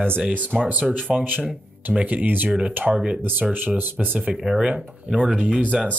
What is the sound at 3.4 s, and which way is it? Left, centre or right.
Speech, right.